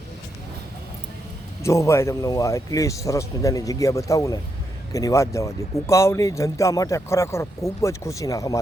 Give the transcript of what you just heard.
જો ભાઈ, તમને હું આ એટલી સરસ મજાની જગ્યા બતાવું ને કે એની વાત જવા દે. કુકાવની જનતા માટે ખરેખર ખૂબ જ ખુશીના સમાચાર.